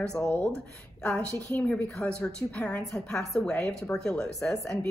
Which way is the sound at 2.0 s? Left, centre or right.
Centre.